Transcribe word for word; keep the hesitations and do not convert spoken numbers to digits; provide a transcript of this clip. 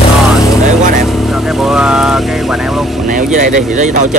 Bộ đế quá đẹp. Cho cái bộ cái quà neo luôn. Quà neo dưới đây đi thì nó đâu.